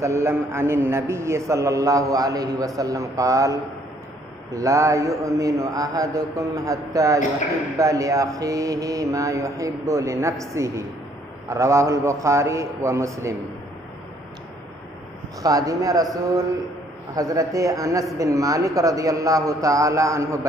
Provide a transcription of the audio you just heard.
वसल्लम अनिन नबी सल्लल्लाहु अलैहि वसल्लम क़ाल ला युमिनु अहदुकुम हत्ता युहिब्बा लिअखीहि मा युहिब्बु लिनफ्सिही। रवाहुल बुखारी व मुस्लिम। खादिम रसूल हज़रत अनस बिन मालिक रज़ियल्लाहु ताला अन्हु।